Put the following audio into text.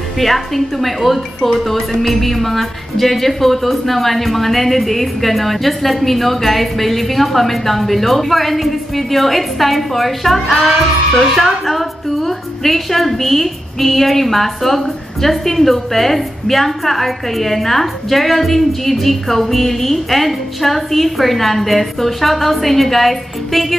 Reacting to my old photos and maybe yung mga jeje photos naman, yung mga nene days, ganon. Just let me know, guys, by leaving a comment down below. Before ending this video, it's time for shout out! So shout out to Rachel B, Ria Rimasog, Justin Lopez, Bianca Arcayena, Geraldine Gigi Kawili, and Chelsea Fernandez. So shout out sa inyo, guys. Thank you.